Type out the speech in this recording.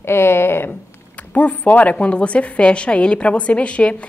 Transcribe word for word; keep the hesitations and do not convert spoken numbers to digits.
É, por fora quando você fecha ele pra você mexer.